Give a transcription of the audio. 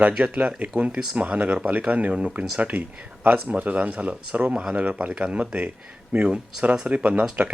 राज्यातल्या 29 महानगरपालिका निवडणुकींसाठी आज मतदान झालं. सर्व महानगरपालिकांमध्ये मिळून सरासरी 50 टक्क्यांपेक्षा.